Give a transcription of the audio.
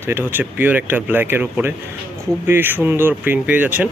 তো এটা হচ্ছে পিওর একটা ব্ল্যাকের উপরে খুবই সুন্দর প্রিন্ট পেয়ে যাচ্ছেন।